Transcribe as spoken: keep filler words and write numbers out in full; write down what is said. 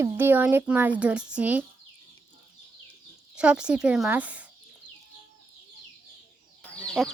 দিয়ে অনেক মাছ ধরছি, সব ছিপের মাছ।